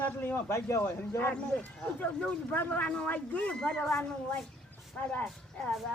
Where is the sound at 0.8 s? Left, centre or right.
Left.